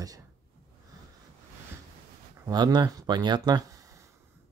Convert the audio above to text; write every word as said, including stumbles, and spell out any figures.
Ладно, понятно.